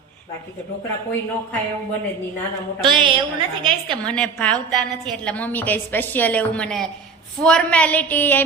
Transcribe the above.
બાકી તો ઢોકળા કોઈ ન ખાય એવું બને જ નહીં, નાના મોટા. તો એ એવું નથી કહીશ કે મને ભાવતા નથી એટલે મમ્મી કઈ સ્પેશિયલ એવું મને ફોર્મેલિટી.